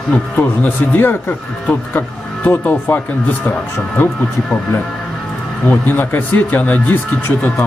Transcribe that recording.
Ну, тоже на CD-рках, как Total Fucking Destruction. Группу типа, блядь. Вот, не на кассете, а на диске что-то там.